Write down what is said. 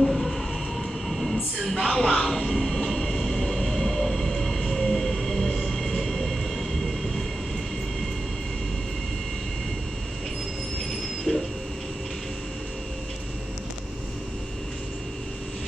Sembawang.